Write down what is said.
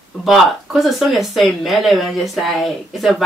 But because the song is so mellow and just like it's a